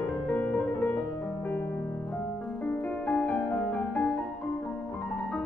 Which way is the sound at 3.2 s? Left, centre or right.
Centre.